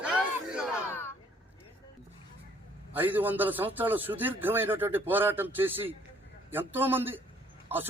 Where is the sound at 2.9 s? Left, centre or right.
Centre.